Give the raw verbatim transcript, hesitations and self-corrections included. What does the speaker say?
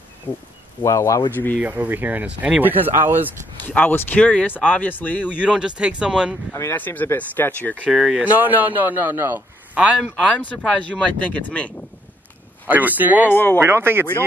Well, why would you be over here in this anyway? Because I was, I was curious, obviously. You don't just take someone. I mean, that seems a bit sketchy. You're curious. No, no, no, no, no. I'm, I'm surprised you might think it's me. Are Dude, you serious? Whoa, whoa, whoa. We don't think it's we don't